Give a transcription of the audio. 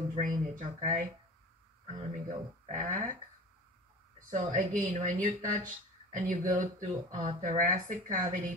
Drainage, okay? Let me go back. So again, when you touch and you go to thoracic cavity,